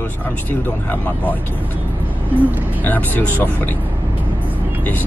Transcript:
I'm still don't have my bike yet, and I'm still suffering. It's